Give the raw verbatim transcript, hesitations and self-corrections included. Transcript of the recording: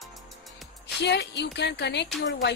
Here you can connect your Wi-Fi.